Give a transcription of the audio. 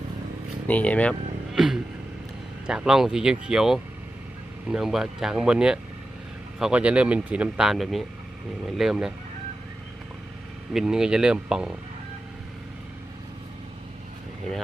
นี่เห็นไหมครับ จากร่องสีเขียวๆจากข้างบนเนี้ย เขาก็จะเริ่มเป็นสีน้ำตาลแบบนี้นี่มันเริ่มแล้ว บินนี่ก็จะเริ่มป่อง เห็นไหมครับ